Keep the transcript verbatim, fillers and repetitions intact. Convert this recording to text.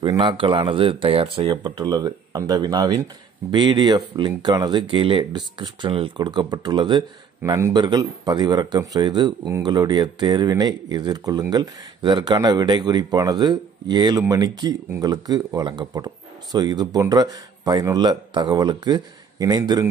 வினாக்களானது தயார் செய்யப்பட்டுள்ளது. அந்த வினாவின் பிடிஎஃப் லிங்கானது கீழே டிஸ்கிரிப்ஷனில் கொடுக்கப்பட்டுள்ளது. நண்பர்கள் பதிவிறக்கம் செய்து உங்களுடைய தேர்வினை எதிர்கொள்ளுங்கள். இதற்கான விடை குறிப்பானது ஏழு மணிக்கு உங்களுக்கு வழங்கப்படும். ஸோ இது போன்ற பயனுள்ள தகவலுக்கு இணைந்திருங்கள்.